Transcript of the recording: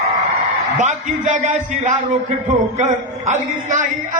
बाकी जगाशी रोख ठोक अगदीच नाही.